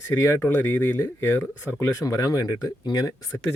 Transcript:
ശരിയായിട്ടുള്ള രീതിയിൽ air circulation വരാൻ വേണ്ടിയിട്ട് ഇങ്ങനെ സെറ്റ്.